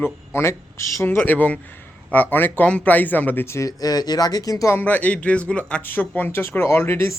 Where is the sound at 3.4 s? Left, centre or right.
Left.